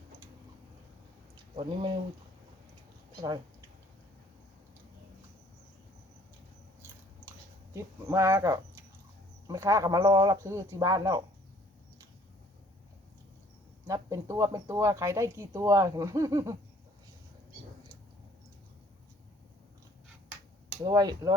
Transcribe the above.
ตอนนี้ไม่รู้เท่าไหร่ จิบมาก็ แม่ค้าก็มารอรับซื้อที่บ้านแล้ว นับเป็นตัวเป็นตัวขายได้กี่ตัว ร้อย